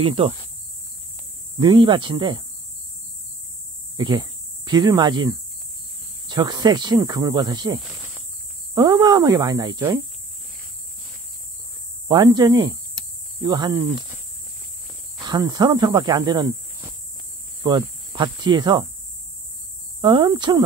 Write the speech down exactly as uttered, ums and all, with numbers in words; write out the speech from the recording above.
여긴 또 능이밭인데 이렇게 비를 맞은 적색 신 그물버섯이 어마어마하게 많이 나 있죠. 완전히 이거 한, 한 서너 평밖에 안 되는 뭐 밭 뒤에서 엄청.